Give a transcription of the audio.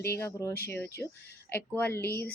హెల్తీగా గ్రో చేయొచ్చు. ఎక్కువ లీవ్స్.